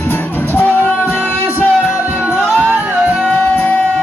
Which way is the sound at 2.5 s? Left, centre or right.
Right.